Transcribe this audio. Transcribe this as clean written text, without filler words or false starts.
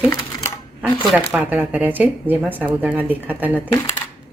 આ થોડાક પાતળા કર્યા છે, જેમાં સાબુદાણા દેખાતા નથી.